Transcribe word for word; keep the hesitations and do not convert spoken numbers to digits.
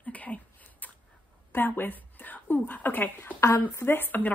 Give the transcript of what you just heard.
Okay, bear with. Ooh, okay. Um, for this, I'm gonna